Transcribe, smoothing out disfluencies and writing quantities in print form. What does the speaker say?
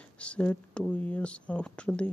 Set 2 years after the